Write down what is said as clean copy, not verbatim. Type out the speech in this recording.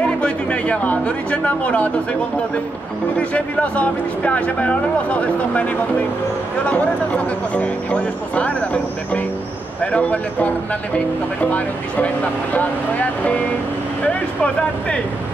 Ieri poi tu mi hai chiamato, eri già innamorato secondo te. Mi dicevi lo so, mi dispiace, però non lo so se sto bene con te. Io l'amore non so che cos'è, mi voglio sposare da avere un bebè. Però quelle corna le metto per fare un dispetto a quell'altro e a te. E sposa a te!